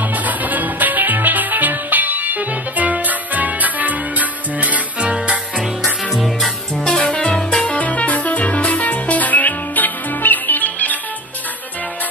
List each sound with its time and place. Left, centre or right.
0.0 s music: right
5.1 s music: right
5.6 s music: centre
6.8 s music: centre; by 11.0 s left